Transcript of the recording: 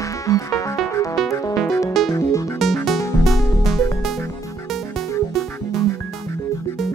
(no speech)